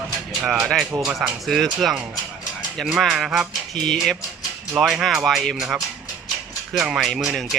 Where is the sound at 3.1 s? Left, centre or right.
Centre.